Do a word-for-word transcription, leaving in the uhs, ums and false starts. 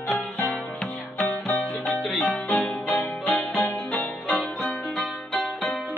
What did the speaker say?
Sempre três. Bam, bam, bam, bam, bam, bam.